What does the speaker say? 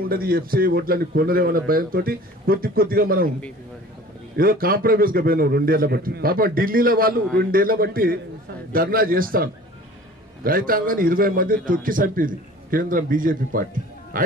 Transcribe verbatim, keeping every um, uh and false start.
ఉండదు, ఎఫ్సిఐ ఓట్లని కొనరేమన్న భయంతో కొద్ది కొద్దిగా మనం ఏదో కాంప్రమైజ్ గా పోయినాం రెండేళ్ల బట్టి. పాప ఢిల్లీలో వాళ్ళు రెండేళ్ల బట్టి ధర్నా చేస్తాను, రైతాంగాన్ని ఇరవై మంది తొక్కి చంపింది కేంద్రం బీజేపీ పార్టీ.